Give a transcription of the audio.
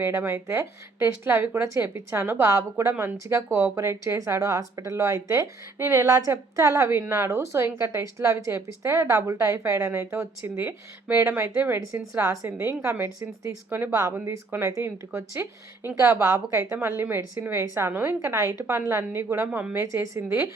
Madam అయితే టెస్ట్లు అవి కూడా చేపించాను. బాబు కూడా మంచిగా కోఆపరేట్ చేశాడు హాస్పిటల్లో అయితే. నేను ఎలా చెప్తే అలా విన్నాడు. సో ఇంకా టెస్ట్లు అవి చేపిస్తే డబుల్ టైఫాయిడ్ అని అయితే వచ్చింది. మేడం అయితే మెడిసిన్స్ రాసింది. ఇంకా మెడిసిన్స్ తీసుకొని బాబుని తీసుకొని అయితే ఇంటికి వచ్చి ఇంకా బాబుకైతే మళ్ళీ మెడిసిన్ వేశాను. ఇంకా నైట్ పనులన్నీ కూడా మమ్మే చేసింది.